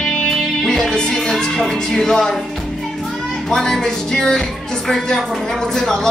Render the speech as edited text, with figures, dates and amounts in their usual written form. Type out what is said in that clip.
We are Descendants coming to you live. My name is Jerry, just moved down from Hamilton. I love